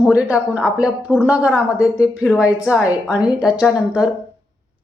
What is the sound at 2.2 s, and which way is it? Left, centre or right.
A woman's voice, centre.